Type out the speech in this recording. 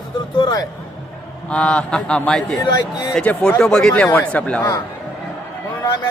तर चोर आहे. हा, माहिती आहे. लायकी त्याचे फोटो बघितले व्हॉट्सअपला. हा. म्हणून आम्ही.